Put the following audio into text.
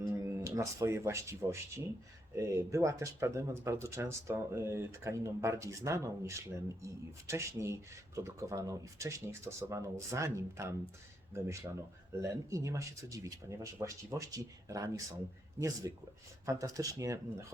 Na swoje właściwości. Była też, prawdę mówiąc, bardzo często tkaniną bardziej znaną niż len i wcześniej produkowaną i wcześniej stosowaną, zanim tam wymyślono len, i nie ma się co dziwić, ponieważ właściwości rami są niezwykłe. Fantastycznie.